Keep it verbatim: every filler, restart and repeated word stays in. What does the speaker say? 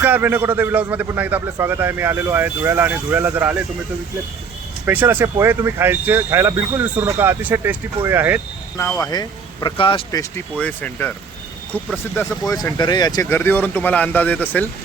नमस्कार, विनय कोटोदे व्लॉग्समध्ये पुन्हा एकदा आपले स्वागत आहे. मी आलेलो आहे धुळ्याला आणि धुळ्याला जर आले तुम्ही तर इथले स्पेशल असे पोहे तुम्ही खायचे खायला बिलकुल विसरू नका. अतिशय टेस्टी पोहे आहेत. नाव आहे प्रकाश टेस्टी पोहे सेंटर. खूप प्रसिद्ध असं पोहे सेंटर आहे. याचे गर्दीवरून तुम्हाला अंदाज येत असेल.